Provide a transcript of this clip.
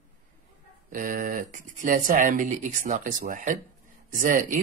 3 عامل x ناقص 1 زائد.